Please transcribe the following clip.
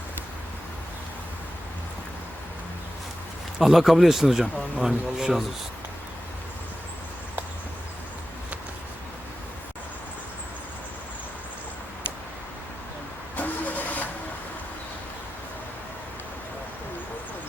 Allah kabul etsin hocam. Amin. Allah İnşallah. razı olsun.